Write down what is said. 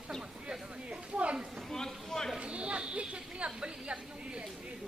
У меня спичек нет, блин, я ж не умею.